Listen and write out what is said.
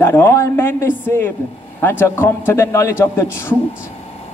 That all men be saved and to come to the knowledge of the truth.